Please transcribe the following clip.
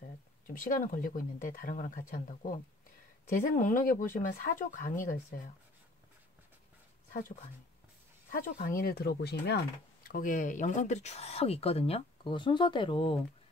좀 시간은 걸리고 있는데 다른 거랑 같이 한다고. 재생 목록에 보시면 사주 강의가 있어요. 사주 강의. 사주 강의를 들어보시면 거기에 영상들이 쭉 있거든요. 그거 순서대로.